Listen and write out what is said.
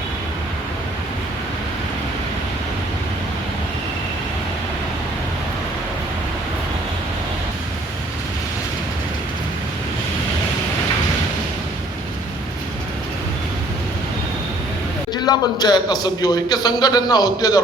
જિલ્લા પંચાયતના સભ્યો હોય કે સંગઠનના હોદ્દેદારો.